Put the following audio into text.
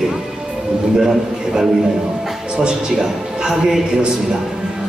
무분별한 개발로 인하여 서식지가 파괴되었습니다.